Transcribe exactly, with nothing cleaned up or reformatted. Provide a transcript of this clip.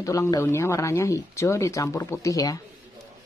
Tulang daunnya warnanya hijau dicampur putih ya.